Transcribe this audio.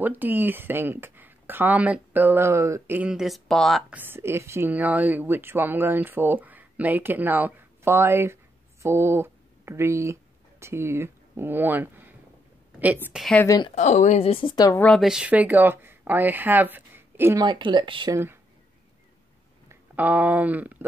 What do you think? Comment below in this box if you know which one I'm going for. Make it now. 5, 4, 3, 2, 1. It's Kevin Owens. This is the rubbish figure I have in my collection. The